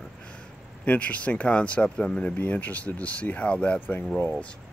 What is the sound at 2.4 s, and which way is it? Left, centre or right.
Speech, left.